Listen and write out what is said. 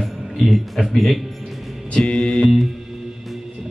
FBX C.